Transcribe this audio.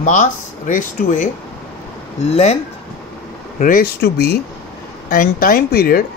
Mass raised to A, length raised to B, and time period.